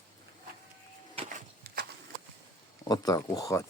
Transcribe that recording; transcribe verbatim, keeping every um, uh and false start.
Отак у хаті.